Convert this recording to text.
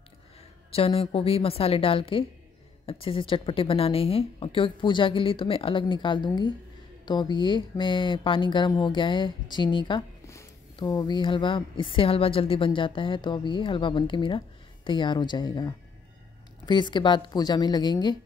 चने को भी मसाले डाल के अच्छे से चटपटे बनाने हैं, और क्योंकि पूजा के लिए तो मैं अलग निकाल दूँगी। तो अब ये मैं पानी गर्म हो गया है चीनी का, तो अभी हलवा, इससे हलवा जल्दी बन जाता है। तो अब ये हलवा बन के मेरा तैयार हो जाएगा। फिर इसके बाद पूजा में लगेंगे।